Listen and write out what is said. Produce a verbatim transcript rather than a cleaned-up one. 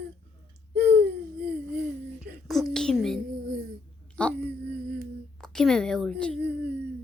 쿠키맨. 어? 쿠키맨 왜 울지?